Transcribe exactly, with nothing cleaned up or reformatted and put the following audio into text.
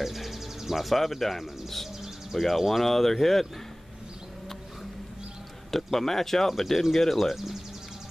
My five of diamonds. We got one other hit. Took my match out, but didn't get it lit.